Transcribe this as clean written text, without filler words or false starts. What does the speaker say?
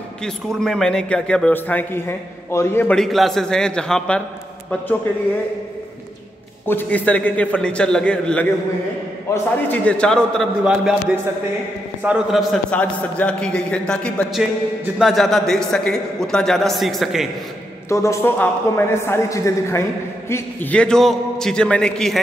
कि स्कूल में मैंने क्या क्या व्यवस्थाएं की हैं। और ये बड़ी क्लासेस हैं जहां पर बच्चों के लिए कुछ इस तरीके के फर्नीचर लगे हुए हैं और सारी चीज़ें चारों तरफ दीवार में आप देख सकते हैं, चारों तरफ साज सज्जा की गई है ताकि बच्चे जितना ज़्यादा देख सकें उतना ज़्यादा सीख सकें। तो दोस्तों आपको मैंने सारी चीज़ें दिखाई कि ये जो चीज़ें मैंने की हैं।